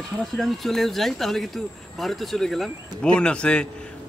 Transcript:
সরাসরি আমি চলেও যাই তাহলে কিন্তু ভারতে চলে গেলাম। বোন আছে।